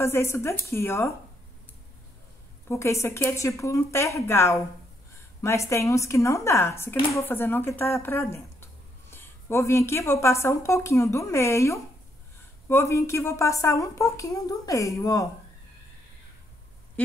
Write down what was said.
Fazer isso daqui, ó. Porque isso aqui é tipo um tergal. Mas tem uns que não dá. Isso aqui eu não vou fazer não, que tá pra dentro. Vou vir aqui, vou passar um pouquinho do meio. Vou vir aqui, vou passar um pouquinho do meio, ó.